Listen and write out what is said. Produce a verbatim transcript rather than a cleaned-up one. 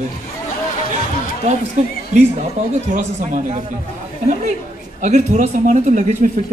तो आप उसको प्लीज़ ला पाओगे, थोड़ा सा सामान है करके। And I'm like, अगर थोड़ा सामान है तो लगेज में फिट।